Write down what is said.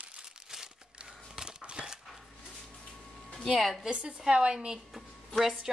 Yeah, this is how I make restaurant.